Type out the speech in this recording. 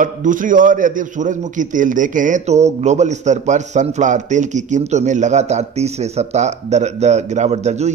और दूसरी ओर यदि सूरजमुखी तेल देखें तो ग्लोबल स्तर पर सनफ्लावर तेल की कीमतों में लगातार तीसरे सप्ताह गिरावट दर्ज हुई।